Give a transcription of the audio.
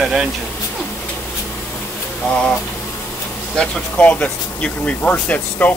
That engine. That's what's called this. You can reverse that stoke.